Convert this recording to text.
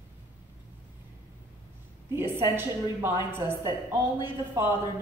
The Ascension reminds us that only the Father